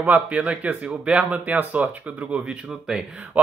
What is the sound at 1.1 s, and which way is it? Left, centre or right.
Speech, right.